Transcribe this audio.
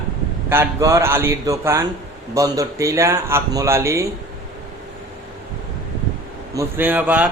কাঠগড় আলীর দোকান, বন্দরটিলা, আকমল আলী, মুসলিমাবাদ।